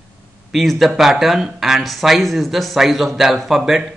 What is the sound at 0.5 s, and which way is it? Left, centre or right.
Speech, centre.